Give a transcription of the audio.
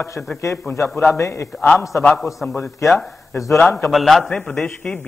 क्षेत्र के पुंजापुरा में एक आम सभा को संबोधित किया। इस दौरान कमलनाथ ने प्रदेश की